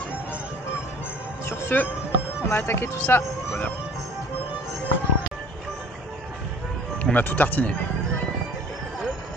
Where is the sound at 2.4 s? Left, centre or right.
Left.